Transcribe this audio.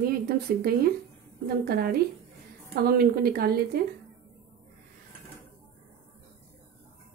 एकदम सिक गई हैं, एकदम करारी। अब हम इनको निकाल लेते हैं।